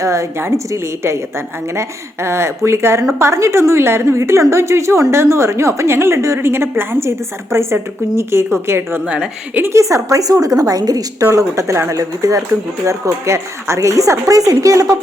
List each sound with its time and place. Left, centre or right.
0.0 s a woman's voice: right
9.0 s a woman's voice: centre
9.6 s a woman's voice: right
11.3 s a woman's voice: right